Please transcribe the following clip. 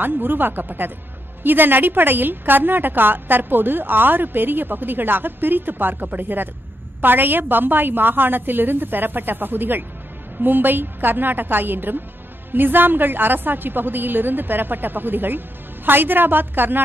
உருவாக்கப்பட்டது. இதன் அடிப்படையில் கர்நாடகா தற்போது 6 பெரிய பகுதிகளாக பிரித்து பார்க்கப்படுகிறது. பழைய பம்பாய் மாகாணத்திலிருந்து பெறப்பட்ட பகுதிகள் மும்பை கர்நாடகா என்றும், நிசாம்கள் அரசாட்சி பகுதியிலிருந்து பெறப்பட்ட பகுதிகள் ஹைதராபாத்.